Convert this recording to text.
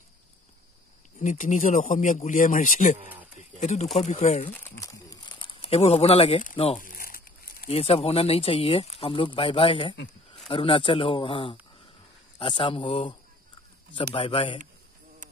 তিনিজন অসমীয়াক গুলীয়াই মাৰিছিলে। এইটো দুখৰ বিষয় আৰু। এইবোৰ হ'ব নালাগে ন, ये सब होना नहीं चाहिए। हम लोग भाई भाई है, अरुणाचल हो, हाँ, आसाम हो, सब भाई भाई है।